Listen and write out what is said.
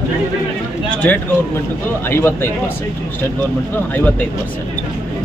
State ಗೌರ್ಮೆಂಟ್ದು 55%, state ಗೌರ್ಮೆಂಟ್ದು 55%.